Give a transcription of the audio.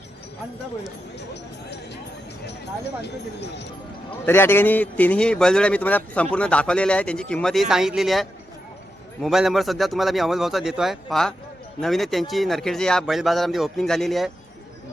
तर या ठिकाणी तिन्ही बैलजोड्या मी तुम्हाला संपूर्ण दाखवलेल्या आहे, त्यांची किंमतही सांगितलेली आहे. मोबाईल नंबर सध्या तुम्हाला मी अमोल भाऊचा देतो आहे. पहा, नवीनच त्यांची नरखेडच्या या बैल बाजारामध्ये ओपनिंग झालेली आहे.